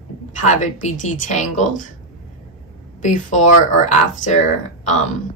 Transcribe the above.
Have it be detangled before or after.